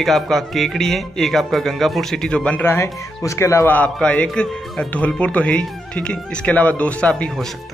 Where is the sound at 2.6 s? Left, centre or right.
Left.